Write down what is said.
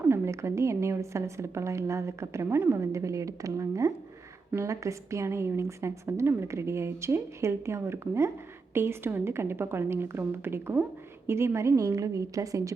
நம்மளுக்கு வந்து எண்ணெயோட சலசலப்பெல்லாம் இல்லாததுக்கப்புறமா நம்ம வந்து வெளியே எடுத்துடலாங்க. நல்லா கிறிஸ்பியான ஈவினிங் ஸ்நாக்ஸ் வந்து நம்மளுக்கு ரெடி ஆயிடுச்சு. ஹெல்த்தியாகவும் இருக்குங்க. டேஸ்ட்டும் வந்து கண்டிப்பாக குழந்தைங்களுக்கு ரொம்ப பிடிக்கும். இதே மாதிரி நீங்களும் வீட்டில் செஞ்சு.